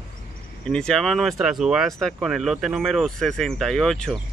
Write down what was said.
Iniciamos nuestra subasta con el lote número 68.